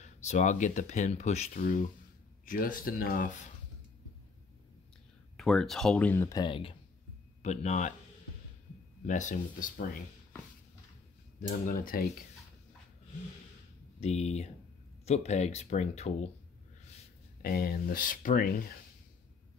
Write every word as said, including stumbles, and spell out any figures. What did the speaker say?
So I'll get the pin pushed through just enough to where it's holding the peg, but not messing with the spring. Then I'm gonna take the foot peg spring tool and the spring.